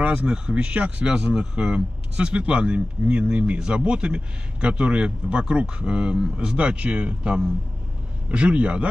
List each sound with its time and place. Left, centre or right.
0.0 s speech: right